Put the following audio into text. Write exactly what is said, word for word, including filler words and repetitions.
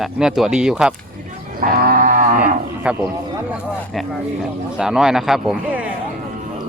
เนื้อตัวดีอยู่ครับ เนี่ยครับผม เนี่ยเนี่ยสาวน้อยนะครับผม